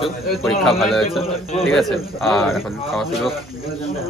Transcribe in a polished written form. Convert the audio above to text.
পরীক্ষা ভালো হয়েছে, ঠিক আছে। আর এখন খাওয়া শুরু হোক।